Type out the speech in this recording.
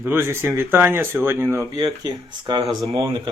Друзі, всім вітання! Сьогодні на об'єкті скарга замовника.